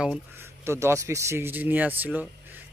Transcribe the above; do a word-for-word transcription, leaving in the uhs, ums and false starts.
তো দশ piece six D নিয়ে আসছিলো।